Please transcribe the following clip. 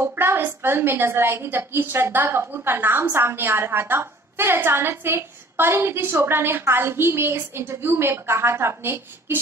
चोपड़ा इस फिल्म में नजर आई थी, जबकि श्रद्धा कपूर का नाम सामने आ रहा था। फिर अचानक से परिणीति चोपड़ा ने हाल ही में इस इंटरव्यू में कहा था अपने कि